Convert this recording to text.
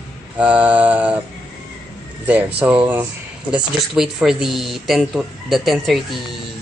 There. So let's just wait for the 10 to the 10:30.